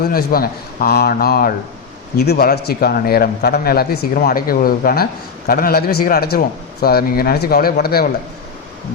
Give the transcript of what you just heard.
வச்சுப்பாங்க. ஆனால் இது வளர்ச்சிக்கான நேரம். கடன் எல்லாத்தையும் சீக்கிரமாக அடைக்கிறதுக்கான கடன் எல்லாத்தையுமே சீக்கிரம் அடைச்சிருவோம். ஸோ அதை நீங்கள் நினச்சி கவலையப்பட தேவையில்லை.